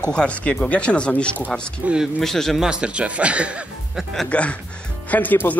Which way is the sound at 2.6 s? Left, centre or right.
Centre.